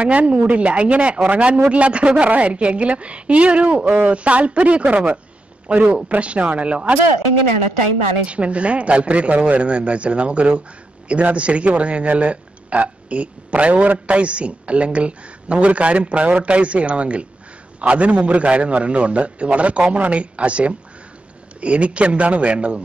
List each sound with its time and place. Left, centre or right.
0.0 s speech: right
3.8 s speech: right
4.1 s speech: right
8.3 s speech: right